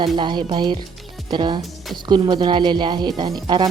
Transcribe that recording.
चालला आहे बाहेर. तर स्कूलमधून आलेले आहेत आणि आराम.